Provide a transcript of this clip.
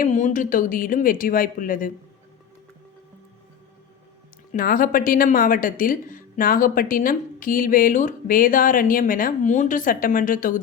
3 தொகுதியிலும் வெற்றி வாய்ப்புள்ளது. நாகப்பட்டினம் மாவட்டத்தில் நாகப்பட்டினம், கீழ்வேளூர், வேதாரண்யம் என 3 சட்டமன்ற தொகுதி.